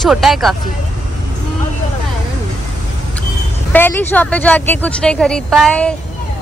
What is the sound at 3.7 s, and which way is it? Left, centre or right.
Speech, centre.